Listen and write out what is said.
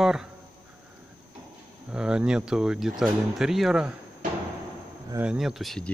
Нету деталей интерьера, нету сидений.